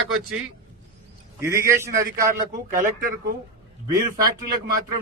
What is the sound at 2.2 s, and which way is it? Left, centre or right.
A man's voice, right.